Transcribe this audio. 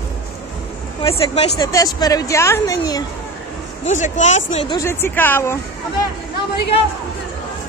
Ось, як бачите, теж перевдягнені. Дуже класно і дуже цікаво.